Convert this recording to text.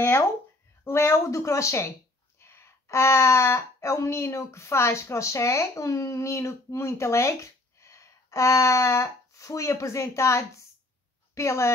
Léo do crochê. É um menino que faz crochê, um menino muito alegre. Fui apresentado pela